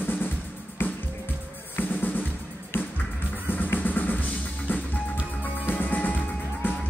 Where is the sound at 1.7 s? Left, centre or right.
Left.